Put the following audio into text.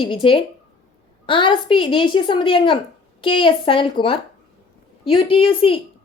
Vijayan, RSP ദേശീയ സമിതി അംഗം KS Sanalkumar, UTUC.